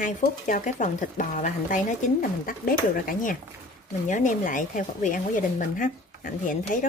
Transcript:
2 phút cho cái phần thịt bò và hành tây nó chín là mình tắt bếp được rồi cả nhà. Mình nhớ nêm lại theo khẩu vị ăn của gia đình mình ha. Hạnh thì anh thấy rất.